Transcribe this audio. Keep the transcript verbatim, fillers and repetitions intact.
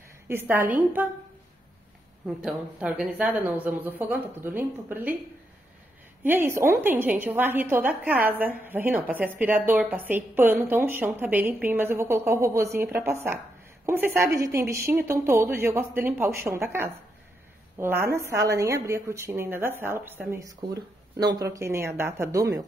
Está limpa. Então, tá organizada, não usamos o fogão, tá tudo limpo por ali. E é isso. Ontem, gente, eu varri toda a casa. Varri não, passei aspirador, passei pano, então o chão tá bem limpinho, mas eu vou colocar o robozinho pra passar. Como vocês sabem, a gente tem bichinho, então todo dia eu gosto de limpar o chão da casa. Lá na sala, nem abri a cortina ainda da sala, porque está meio escuro. Não troquei nem a data do meu.